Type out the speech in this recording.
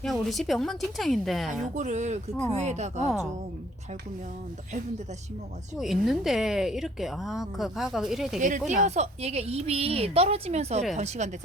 야, 우리 집이 엉망진창인데. 아, 요거를 그 교회에다가 좀 달구면 넓은 데다 심어가지고. 그 있는데 이렇게 아, 그 가가 이래야 되겠구나. 얘를 띄어서 얘가 잎이 떨어지면서 그래. 번식한대.